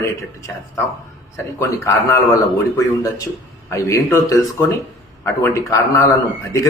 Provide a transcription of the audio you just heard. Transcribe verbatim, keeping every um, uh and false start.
చేస్తాం. సరే, కొన్ని కారణాల వల్ల ఓడిపోయి ఉండొచ్చు. అవి ఏంటో తెలుసుకొని అటువంటి కారణాలను అధిగ.